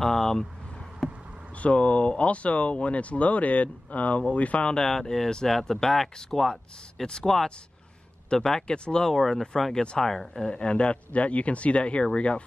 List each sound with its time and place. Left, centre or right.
0.0 s speech: centre
1.0 s insect: centre
1.6 s speech: left
4.6 s speech: left
4.9 s speech: centre
10.5 s speech: left